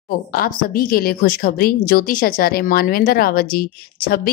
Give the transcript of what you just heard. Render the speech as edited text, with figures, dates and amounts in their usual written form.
तो आप सभी के लिए खुशखबरी, ज्योतिष आचार्य मानवेंद्र रावत जी 26।